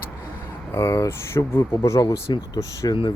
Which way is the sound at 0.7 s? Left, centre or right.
Left.